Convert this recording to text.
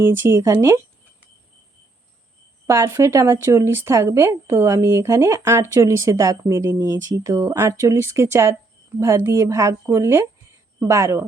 নিয়েছি এখানে। পারফেক্ট আমার 40 থাকবে, তো আমি এখানে 48-এ দাগ মেরে নিয়েছি। তো 48কে 4 দিয়ে ভাগ করলে 12।